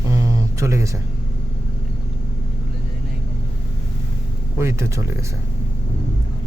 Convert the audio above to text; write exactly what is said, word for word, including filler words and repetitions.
চলে গেছে, ওই তো চলে গেছে।